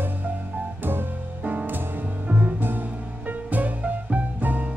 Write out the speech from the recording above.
(no speech)